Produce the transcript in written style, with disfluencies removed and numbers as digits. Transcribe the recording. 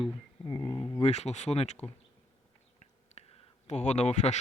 Вийшло сонечко. Погода взагалі.